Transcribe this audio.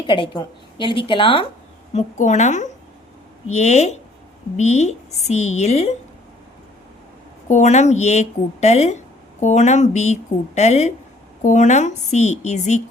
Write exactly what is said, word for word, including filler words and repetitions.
கிடைக்கும். எழுதிக்கலாம். முக்கோணம் ஏ பி சியில் கோணம் ஏ கூட்டல் கோணம் பி கூட்டல் கோணம் சி is.